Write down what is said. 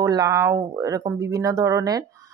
লাউ, এরকম বিভিন্ন ধরনের।